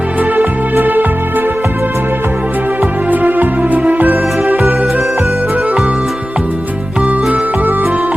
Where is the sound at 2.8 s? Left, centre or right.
Right.